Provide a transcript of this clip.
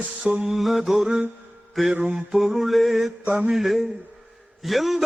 சொன்னதொரு பெரும் பொருளே தமிழே. எந்த.